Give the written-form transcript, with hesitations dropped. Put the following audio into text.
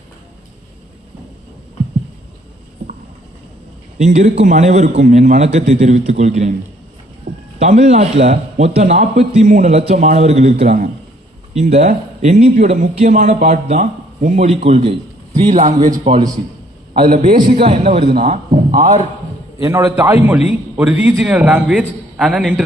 இங்கிருக்கும் அனைவருக்கும் என் வணக்கத்தை தெரிவித்துக் கொள்கிறேன். தமிழ்நாட்டில் மொத்தம் 43 லட்சம் மாணவர்கள் இருக்கிறாங்க. இந்த என்இபியோட முக்கியமான பார்ட் தான் மும்மொழி கொள்கை, 3 லாங்குவேஜ் பாலிசி. அதில் பேசிக்காக என்ன வருதுன்னா, என்னோட தாய்மொழி ஒரு regional language and an.